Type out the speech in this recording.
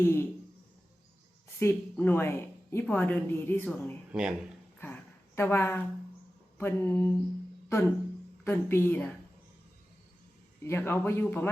10 หน่วยอีพอเดินดีที่ช่วงนี้ แม่น ค่ะ แต่ว่าเพิ่นต้นปีนะอยากเอาไปอยู่ประมาณ